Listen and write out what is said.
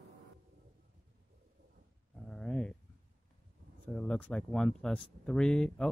All right. So it looks like 1 plus 3. Oh,